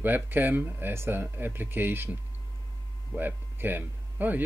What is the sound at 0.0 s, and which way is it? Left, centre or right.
Speech, right.